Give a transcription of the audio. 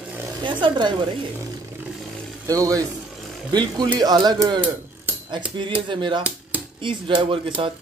कैसा ड्राइवर है ये। देखो गाइस, बिल्कुल ही अलग एक्सपीरियंस है मेरा इस ड्राइवर के साथ।